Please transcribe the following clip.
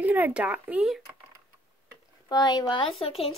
You gonna adopt me? Well, I was looking.